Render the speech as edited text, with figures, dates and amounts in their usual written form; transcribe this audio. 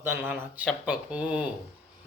నాన్న చెప్పకు.